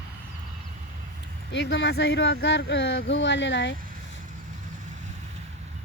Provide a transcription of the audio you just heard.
एकदम असा हिरवागार गहू आलेला आहे.